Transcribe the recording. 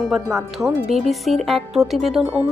সংবাদ মাধ্যম বিবিসির এক প্রতিবেদন।